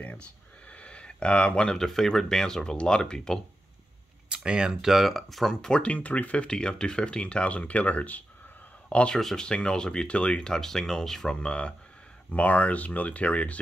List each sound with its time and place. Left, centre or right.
0.0 s speech: left
4.3 s speech: centre
9.2 s speech: centre; by 13.6 s left